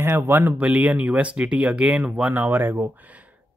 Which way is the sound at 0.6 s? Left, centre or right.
Right.